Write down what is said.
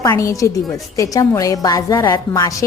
पाणीचे दिवस, त्याच्यामुळे बाजारात मासे.